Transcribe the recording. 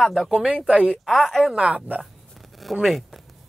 Comenta aí. A é nada. Comenta.